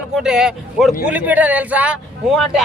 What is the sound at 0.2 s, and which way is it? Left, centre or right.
Speech, centre.